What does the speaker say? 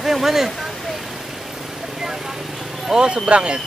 Yang mana? Oh, seberang ya.